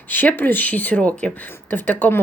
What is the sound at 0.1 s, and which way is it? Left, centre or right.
Speech, left.